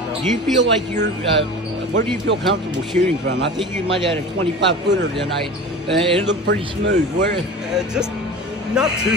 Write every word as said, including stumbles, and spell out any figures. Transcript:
Do you feel like you're, uh, where do you feel comfortable shooting from? I think you might have had a twenty-five footer tonight, and it looked pretty smooth. Where? Uh, just not too